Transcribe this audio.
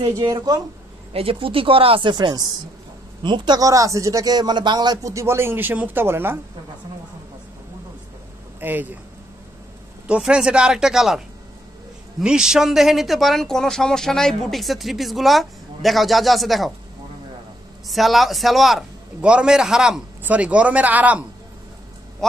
এই যে এরকম, এই যে পুঁতি করা আছে ফ্রেন্ডস, মুক্তা করা আছে, যেটাকে মানে বাংলায় পুঁতি বলে, ইংলিশে মুক্তা বলে না। এই যে তো ফ্রেন্ডস, এটা আরেকটা কালার, নিঃসন্দেহে নিতে পারেন, কোনো সমস্যা নাই। বুটিক্সের থ্রি পিসগুলা দেখাও, যা যা আছে দেখাও। সালোয়ার গরমের হারাম, সরি গরমের আরাম।